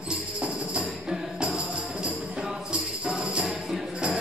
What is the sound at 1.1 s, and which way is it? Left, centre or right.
Music, right.